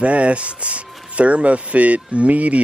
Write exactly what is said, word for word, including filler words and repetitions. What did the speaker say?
Vests, Thermafit medium.